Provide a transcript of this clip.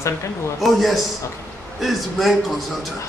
Consultant who Oh yes. Okay. He is the main consultant.